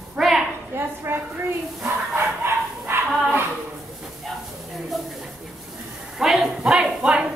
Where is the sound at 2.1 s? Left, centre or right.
Right.